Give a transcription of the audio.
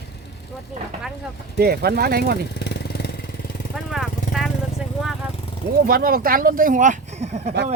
งวดนี้ก็ฝันครับ เต้ฝันมาไหนงวดนี้ ฝันว่าบักตาลหล่นใส่หัวครับ โอ้ฝันว่าบักตาลล้นใส่หัว บัก